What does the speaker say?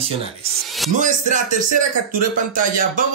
Adicionales. Nuestra tercera captura de pantalla, vamos.